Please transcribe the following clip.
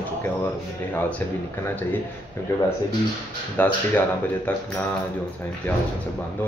चुका है और मेरे ख्याल से अभी निकलना चाहिए, क्योंकि वैसे भी 10 से 11 बजे तक ना जो सा इम्तियाज़ से बंद हो।